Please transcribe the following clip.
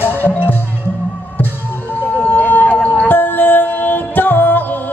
ตะลึงจ้อง